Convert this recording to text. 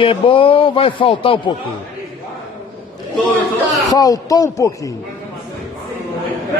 É bom, vai faltar um pouquinho. Faltou um pouquinho.